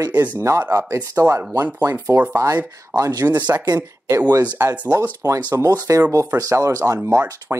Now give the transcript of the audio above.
Is not up. It's still at 1.45 on June the 2nd. It was at its lowest point, so most favorable for sellers on March